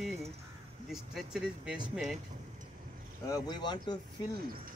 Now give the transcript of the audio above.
The structure is basement. We want to fill.